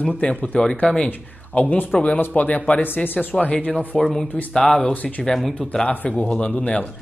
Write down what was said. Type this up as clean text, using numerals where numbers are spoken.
Tempo, teoricamente. Alguns problemas podem aparecer se a sua rede não for muito estável ou se tiver muito tráfego rolando nela.